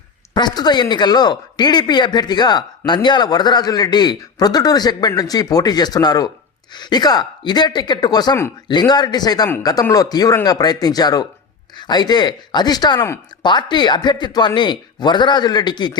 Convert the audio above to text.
ప్రస్తుత ఎన్నికల్లో టీడీపీ అభ్యర్థిగా నంద్యాల వరదరాజులరెడ్డి ప్రొద్దుటూరు సెగ్మెంట్ నుంచి పోటీ చేస్తున్నారు. ఇక ఇదే టికెట్ కోసం లింగారెడ్డి సైతం గతంలో తీవ్రంగా ప్రయత్నించారు. అయితే అధిష్టానం పార్టీ అభ్యర్థిత్వాన్ని వరదరాజులరెడ్డికి